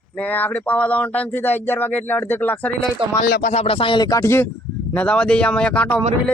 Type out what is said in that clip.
ને આગળ પાવા જવાનો ટાઈમ થઈ જાય 11 વાગે, એટલે અડધી કલાક સરી લઈ તો માલને પાછા આપણે સાયલી કાઢીએ ને દવા દઈએ. આમાં એક આંટો મરવી લઈએ.